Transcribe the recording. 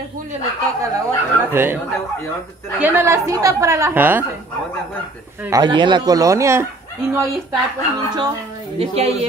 Julio le toca la otra. Sí. Tiene la cita para las 11. Allí en la colonia. Y no, ahí está, pues, mucho. Es que ahí.